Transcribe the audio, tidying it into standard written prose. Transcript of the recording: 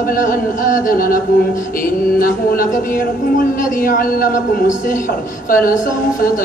قبل أن آذن لكم إنه لكبيركم الذي علمكم السحر فلسوف.